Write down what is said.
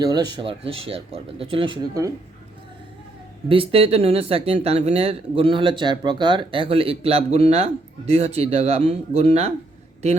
ভিডিওগুলো সবার কাছে শেয়ার করবেন। তো চলুন শুরু করি। বিস্তারিত নুনে সাকিন তানভিনের গুন্না হলো চার প্রকার। এক হলো ইকলাব গুন্না, দুই হচ্ছে ইদগাম গুন্না, তিন।